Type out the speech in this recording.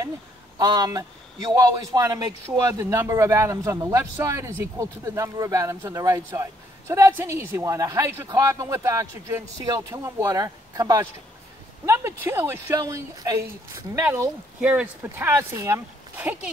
You always want to make sure the number of atoms on the left side is equal to the number of atoms on the right side. So that's an easy one. A hydrocarbon with oxygen, Cl2 and water, combustion. Number two is showing a metal, here it's potassium, kicking